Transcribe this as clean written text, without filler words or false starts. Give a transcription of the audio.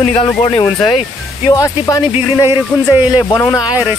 निकाल्नु पर्ने हुन्छ है। यो अस्ति पानी बिग्रिँदाखेरि कुन चाहिँले बनाउन आएर।